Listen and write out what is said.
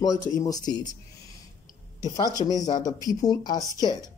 To Imo State, the fact remains that the people are scared.